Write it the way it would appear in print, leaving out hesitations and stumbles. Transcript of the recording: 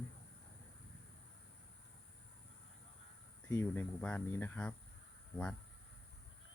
ที่อยู่ในหมู่บ้านนี้นะครับ วัด